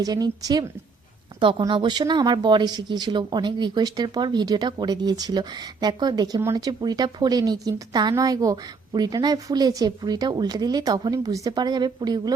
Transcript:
ভেজে নিচ্ছি। তখন অবশ্য না আমার বর এসে গিয়েছিল, অনেক রিকোয়েস্টের পর ভিডিওটা করে দিয়েছিল। দেখো, দেখে মনে হচ্ছে পুরিটা ফোলেনি, কিন্তু তা নয় গো, পুরিটা নয় ফুলেছে। পুরিটা উল্টে দিলেই তখনই বুঝতে পারা যাবে পুরিগুলো।